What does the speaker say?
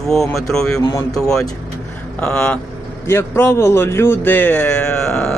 2-метрові монтувати. Як правило, люди.